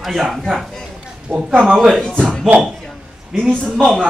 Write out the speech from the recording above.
哎呀，你看我干嘛为了一场梦？明明是梦啊。